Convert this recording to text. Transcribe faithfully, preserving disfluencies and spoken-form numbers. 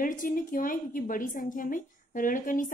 ऋण चिन्ह क्यों है? क्योंकि बड़ी संख्या में ऋण का निशान।